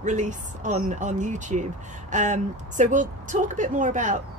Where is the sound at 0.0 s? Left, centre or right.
Right.